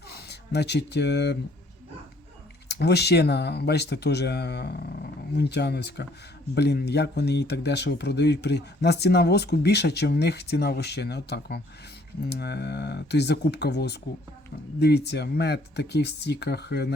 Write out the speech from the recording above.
Значить, вощина, бачите, теж мунтяновська. Блін, як вони її так дешево продають. У нас ціна воску більша, ніж в них ціна вощини. Отак вам. Тобто закупка воску. Дивіться, мед такий в стіках.